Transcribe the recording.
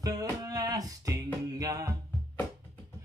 Everlasting God.